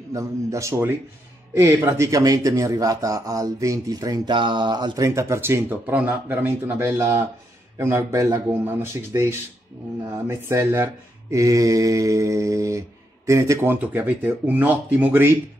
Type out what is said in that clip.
Da soli, e praticamente mi è arrivata al 20, il 30, al 30%, però veramente una bella, è una bella gomma, una Six Days, una Metzeler, e tenete conto che avete un ottimo grip.